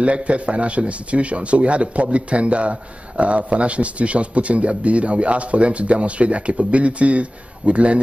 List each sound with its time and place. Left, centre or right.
0.0 s a man's voice: right